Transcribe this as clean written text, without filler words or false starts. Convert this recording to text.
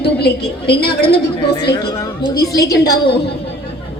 യൂട്യൂബിലേക്ക്, പിന്നെ അവിടുന്ന് ബിഗ് ബോസിലേക്ക്, മൂവീസിലേക്ക് ഉണ്ടാവോ?